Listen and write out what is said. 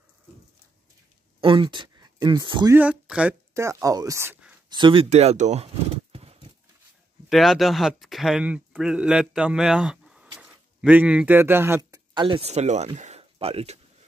Und im Frühjahr treibt er aus, so wie der da. Der da hat kein Blätter mehr, wegen der da hat alles verloren. Bald.